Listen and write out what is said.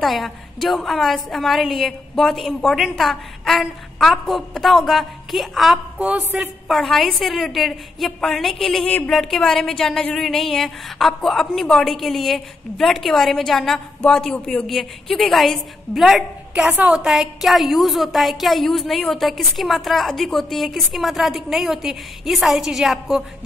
बताया जो हमारे लिए बहुत ही इम्पोर्टेंट था। एंड आपको पता होगा कि आपको सिर्फ पढ़ाई से रिलेटेड या पढ़ने के लिए ही ब्लड के बारे में जानना जरूरी नहीं है, आपको अपनी बॉडी के लिए ब्लड के बारे में जानना बहुत ही उपयोगी है। क्योंकि गाइस ब्लड कैसा होता है, क्या यूज होता है, क्या यूज नहीं होता है, किसकी मात्रा अधिक होती है, किसकी मात्रा अधिक नहीं होती, ये सारी चीजें आपको।